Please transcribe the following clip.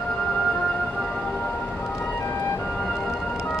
(no speech)